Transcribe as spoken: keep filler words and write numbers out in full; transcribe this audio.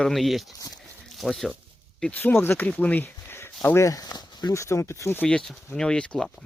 Сторони є ось о, підсумок закріплений, але плюс в цьому підсумку є, в нього є клапан.